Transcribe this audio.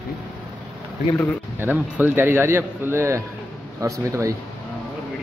एकदम फुल तैयारी जा रही है फुल। और सुमित भाई।